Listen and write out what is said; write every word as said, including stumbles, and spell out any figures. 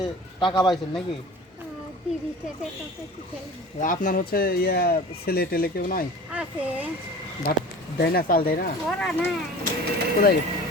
টাকা পাইছেন নাকি? তিরিশটা টাকা পেয়েছি। আপনার হচ্ছে ইয়া ছেলে টেলে কেউ নাই? আছে। ভাত দেয় না, চাল দেয় না? ওরা নাই। কোথায় গেছে?